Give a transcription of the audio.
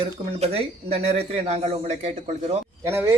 இருக்கும் என்பதை இந்த நேரத்திலே நாங்கள் உங்களை கேட்டுக்கொள்கிறோம். எனவே.